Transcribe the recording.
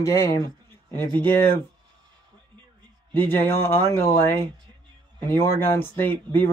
Game. And if you give DJ Uiagalelei and the Oregon State Beavers